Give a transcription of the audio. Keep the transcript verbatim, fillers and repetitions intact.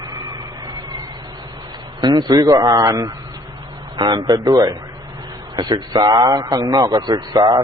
หนังสือก็อ่าน อ่านไปด้วย ศึกษาข้างนอกก็ศึกษา